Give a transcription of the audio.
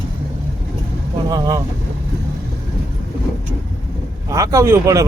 પણ હાંકવ્યું પડે.